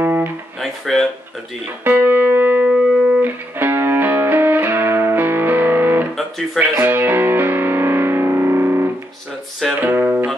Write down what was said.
Ninth fret of D. Up 2 frets. So that's 7 on